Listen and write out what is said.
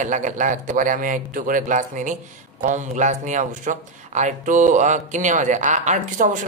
লাগতে পারে। আমি একটু করে গ্লাস নিয়ে নিই, কম গ্লাস নিয়ে অবশ্য। আর একটু কিনে নেওয়া যায়, আর কিছু অবশ্য।